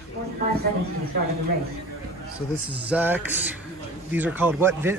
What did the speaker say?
45 seconds to the start of the race. So this is Zach's. These are called what?